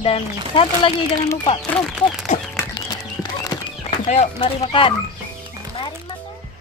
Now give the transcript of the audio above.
Dan satu lagi jangan lupa kerupuk. Ayo, mari makan. Mari makan.